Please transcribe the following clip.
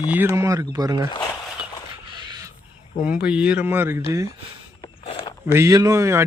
ஈரமாக இருக்குது பாருங்கள், ரொம்ப ஈரமாக இருக்குது. வெயிலும்.